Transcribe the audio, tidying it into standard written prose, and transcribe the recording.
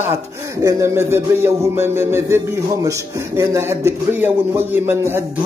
أنا ماذا بيا وهما ماذا بيهمش، أنا عدك بيا ونولي ما نعدهم.